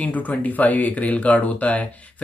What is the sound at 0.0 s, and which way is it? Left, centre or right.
Mantra, left.